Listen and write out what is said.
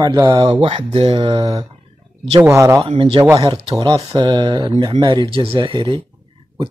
على واحد جوهرة من جواهر التراث المعماري الجزائري.